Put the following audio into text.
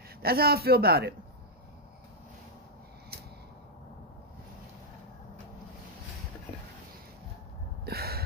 That's how I feel about it.